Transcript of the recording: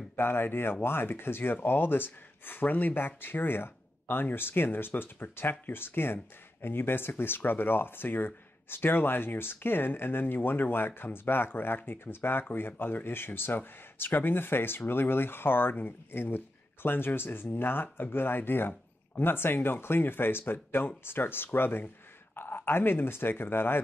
Bad idea. Why? Because you have all this friendly bacteria on your skin. They're supposed to protect your skin, and you basically scrub it off. So you're sterilizing your skin, and then you wonder why it comes back, or acne comes back, or you have other issues. So scrubbing the face really, really hard and with cleansers is not a good idea. I'm not saying don't clean your face, but don't start scrubbing. I made the mistake of that. I had